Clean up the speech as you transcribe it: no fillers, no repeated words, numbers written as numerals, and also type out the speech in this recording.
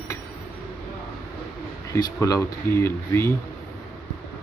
Please pull out E L V.